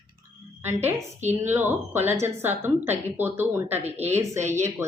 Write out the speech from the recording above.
అంటే స్కిన్లో కొలాజన్ శాతం తగ్గిపోతూ ఉంటుంది ఏజ్ అయ్యే కొద్దీ.